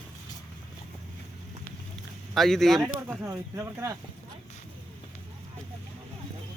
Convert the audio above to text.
ఇది.